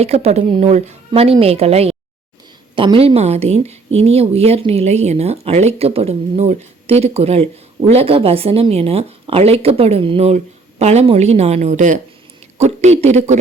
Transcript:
அழைக்கப்படும் நூல் மணிமேகலை. தமிழ் மாதின் இனிய உயர்நிலை என அழைக்கப்படும் நூல் திருக்குறள். உலக வசனம் என அழைக்கப்படும் நூல் பழமொழி 400. குட்டி திருக்குறள்.